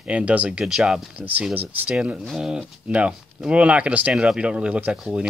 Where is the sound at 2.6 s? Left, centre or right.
Right.